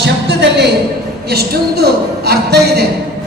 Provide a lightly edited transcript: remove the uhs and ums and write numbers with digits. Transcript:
ಶಬ್ದದಲ್ಲಿ ಎಷ್ಟೊಂದು ಅರ್ಥ ಇದೆ.